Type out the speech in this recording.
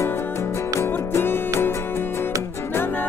Por ti, na, na.